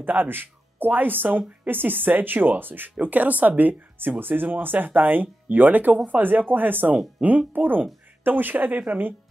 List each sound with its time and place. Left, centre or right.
0.0 s speech: right
3.0 s speech: right